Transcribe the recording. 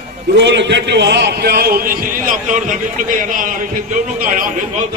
गुरु लक्षात ठेवा, आपल्या ओबीसीनीच आपल्यावर सांगितलं की यांना आरक्षण देऊ नका, हा भेदभाव.